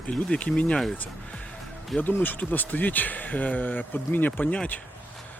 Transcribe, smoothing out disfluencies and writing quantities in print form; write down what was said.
І люди, які міняються. Я думаю, що тут нас стоїть подміна понять.